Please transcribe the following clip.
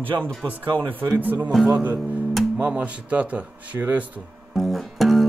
Geam după scaune ferit să nu mă vadă mama și tata și restul.